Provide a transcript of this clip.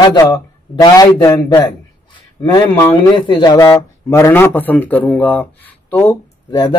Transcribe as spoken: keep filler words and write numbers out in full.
Rather die than beg, मैं मांगने से ज़्यादा मरना पसंद करूंगा। तो ज़्यादा।